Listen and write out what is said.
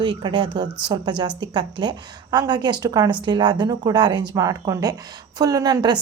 ಈ ಕಡೆ ಅದು ಸ್ವಲ್ಪ ಜಾಸ್ತಿ ಕತ್ತಲೆ, ಹಂಗಾಗಿ ಅಷ್ಟು ಕಾಣಿಸ್ಲಿಲ್ಲ. ಅದನ್ನು ಕೂಡ ಅರೇಂಜ್ ಮಾಡಿಕೊಂಡೆ. ಫುಲ್ಲು ನನ್ನ ಡ್ರೆಸ್.